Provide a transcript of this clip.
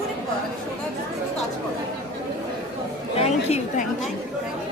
মানে শোনার জন্যই তো কাজ করা। Thank you, thank you.